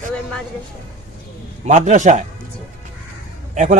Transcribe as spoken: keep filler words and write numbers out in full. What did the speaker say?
মাদ্রাসায়। এখন।